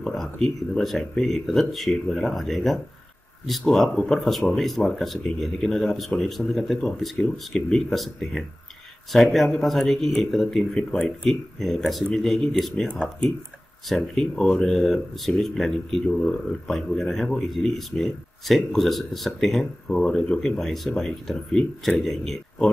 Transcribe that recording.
और आपकी इधर वाली साइड पे एक अदद शेड वगैरह आ जाएगा, जिसको आप ऊपर फर्स्ट फ्लोर में इस्तेमाल कर सकेंगे। लेकिन अगर आप इसको नहीं पसंद करते तो आप इसको स्किप भी कर सकते हैं। साइड पे आपके पास आ जाएगी एक अदद 3 फीट वाइड की पैसेज मिल जाएगी, जिसमें आपकी सैनिटरी और सीवरेज प्लानिंग की जो पाइप वगैरह है वो इजीली इसमें से गुजर सकते हैं और जो कि बाहर से बाहर की तरफ भी चले जाएंगे। और।